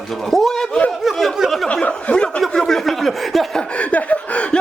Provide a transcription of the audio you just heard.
오, 야, 물려, 물려, 물려, 물려, 물려, 물려, 물려, 물려, 물려, 물려, 물려. 야, 야, 야.